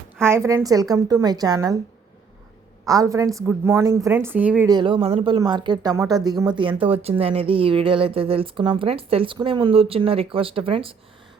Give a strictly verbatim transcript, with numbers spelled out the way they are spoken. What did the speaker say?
Hi friends, welcome to my channel. All friends, good morning friends. ఈ వీడియోలో Madanapalle market టమాటా దిగుమతి ఎంత వచ్చింది అనేది ఈ వీడియోలో అయితే తెలుసుకున్నాం ఫ్రెండ్స్. తెలుసుకునే ముందు చిన్న రిక్వెస్ట్ ఫ్రెండ్స్.